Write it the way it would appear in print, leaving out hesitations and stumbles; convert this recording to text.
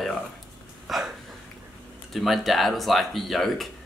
Dude, my dad was like the yolk.